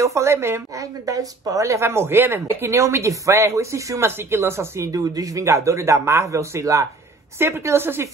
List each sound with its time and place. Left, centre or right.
0.0 s speech: right
0.7 s speech: right
4.9 s speech: right
7.3 s a woman's voice: right